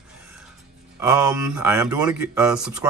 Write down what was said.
I am doing a subscribe.